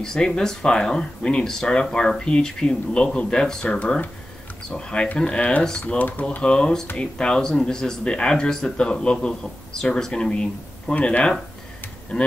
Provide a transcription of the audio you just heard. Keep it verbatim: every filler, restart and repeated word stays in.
We save this file. We need to start up our P H P local dev server. So hyphen s localhost eight thousand. This is the address that the local server is gonna be pointed at. And then